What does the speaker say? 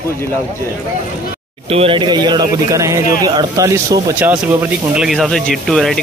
जिला उज्जैन। जिट्टू वैरायटी का ये लॉट आपको दिखाना है जो कि 4850 रुपये प्रति क्विंटल के हिसाब से जिट्टू वैरायटी।